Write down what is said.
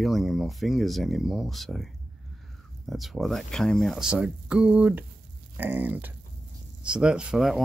Feeling in my fingers anymore, so that's why that came out so good. And so that's for that one.